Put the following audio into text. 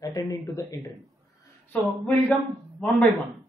attending to the interview. So we'll come one by one.